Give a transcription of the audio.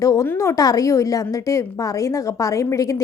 ഒന്നും ഒട്ടും അറിയൂല. എന്നിട്ട് പറയുമ്പോഴേക്കും.